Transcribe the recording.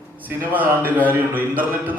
Cinema കാണേണ്ട കാര്യമുണ്ടോ? Internet.